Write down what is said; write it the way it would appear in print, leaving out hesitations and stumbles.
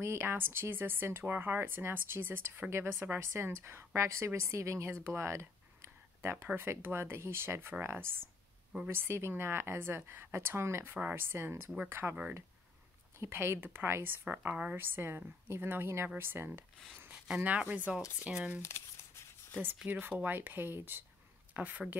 We ask Jesus into our hearts and ask Jesus to forgive us of our sins, we're actually receiving his blood, that perfect blood that he shed for us. We're receiving that as an atonement for our sins. We're covered. He paid the price for our sin, even though he never sinned. And that results in this beautiful white page of forgiveness.